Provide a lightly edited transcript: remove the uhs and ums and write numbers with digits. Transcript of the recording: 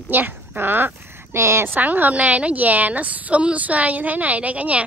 Nha. Đó. Nè, sắn hôm nay nó già, nó xum xuê như thế này đây cả nhà.